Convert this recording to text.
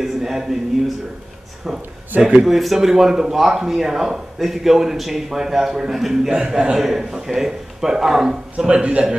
As an admin user. So technically, if somebody wanted to lock me out, they could go in and change my password and I couldn't get back in, okay? But Somebody do that during.